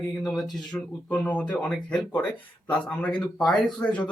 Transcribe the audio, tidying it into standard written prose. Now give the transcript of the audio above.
কিন্তু আমাদের টেস্টোস্টেরন উৎপন্ন হতে অনেক হেল্প করে। প্লাস আমরা কিন্তু পায়ের এক্সারসাইজ যত